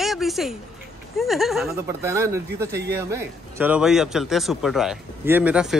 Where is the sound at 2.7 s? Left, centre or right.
Right.